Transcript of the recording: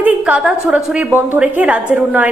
কাদা ছোড়াছুড়ি বন্ধ রেখে রাজ্যের উন্নয়ন।